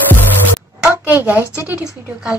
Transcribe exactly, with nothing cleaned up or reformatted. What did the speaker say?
Oke guys, jadi di video kali